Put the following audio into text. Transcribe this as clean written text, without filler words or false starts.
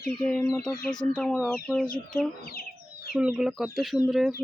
থেকে এই মাথা পর্যন্ত আমার অপরাজিত ফুলগুলো কত সুন্দর।